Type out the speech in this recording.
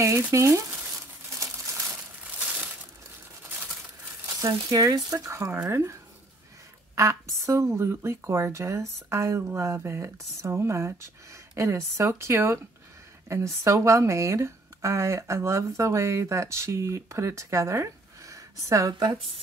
Made me. So here's the card. Absolutely gorgeous. I love it so much. It is so cute and so well made. I love the way that she put it together. So that's